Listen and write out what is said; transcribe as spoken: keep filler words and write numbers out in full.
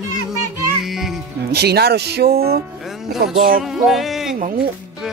Mm, Sheena Rosyo. Ay, kagago. Ay, mango.